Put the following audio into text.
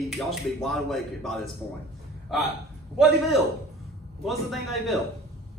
Y'all should be wide awake by this point. All right, what did he build? What's the thing they built?